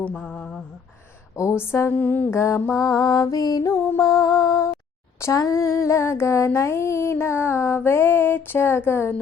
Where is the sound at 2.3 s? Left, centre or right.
Left.